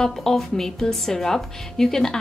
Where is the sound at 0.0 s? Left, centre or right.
Centre.